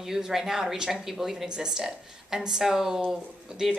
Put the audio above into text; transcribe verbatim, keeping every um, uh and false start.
Use right now to reach young people even existed. And so the